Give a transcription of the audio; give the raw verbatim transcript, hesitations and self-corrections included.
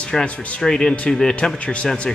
Transferred straight into the temperature sensor.